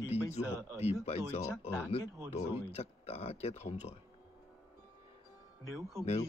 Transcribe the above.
Đi du học thì bây giờ ở nước tôi chắc đã kết hôn rồi. Nếu